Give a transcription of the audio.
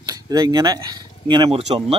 ഇത് ഇങ്ങനെ ഇങ്ങനെ മുറിച്ചൊന്ന്.